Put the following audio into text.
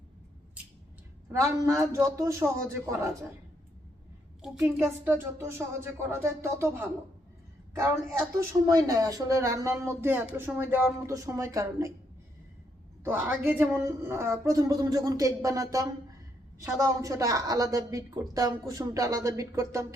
রান্না যত সহজে করা যায়, কুকিং কাজটা যত সহজে করা যায় তত ভালো, কারণ এত সময় নেয় আসলে রান্নার মধ্যে, এত সময় দেওয়ার মতো সময় কারণ নেই। তো আগে যেমন প্রথম প্রথম যখন কেক বানাতাম, সাদা অংশটা আলাদা বিট করতাম, কুসুমটা আলাদা বিট করতাম।